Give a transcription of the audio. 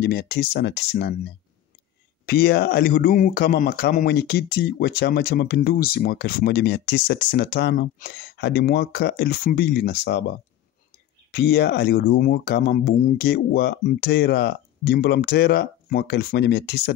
1994. Pia alihudumu kama makamu mwenyekiti wa Chama cha Mapinduzi mwaka 1995 hadi mwaka 2007. Pia alihudumu kama mbunge wa Mtera, jimbo la Mtera mwaka 19.